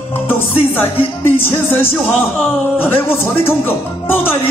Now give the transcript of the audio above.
都死在伊李先生手下。按呢，我带你控告包大人。